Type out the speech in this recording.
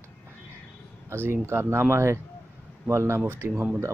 अजीम कारनामा है मौलाना मुफ्ती मोहम्मद।